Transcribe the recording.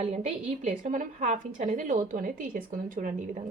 అంటే ఈ ప్లేస్లో మనం హాఫ్ ఇంచ్ అనేది లోతు అనేది తీసేసుకుందాం. చూడండి ఈ విధంగా.